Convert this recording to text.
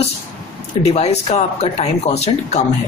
उस डिवाइस का आपका टाइम कांस्टेंट कम है।